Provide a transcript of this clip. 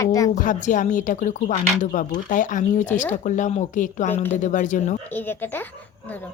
ও ভাবছে আমি এটা করে খুব আনন্দ পাবো, তাই আমিও চেষ্টা করলাম ওকে একটু আনন্দ দেবার জন্য। এই জায়গাটা ধরো।